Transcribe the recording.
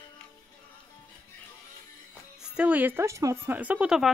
Z tyłu jest dość mocno zabudowany.